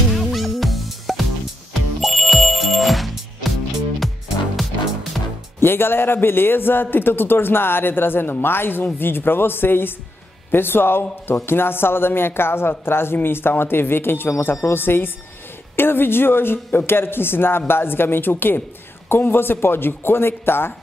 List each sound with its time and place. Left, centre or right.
0.1 s music: centre
5.2 s music: centre
5.6 s a man's voice: left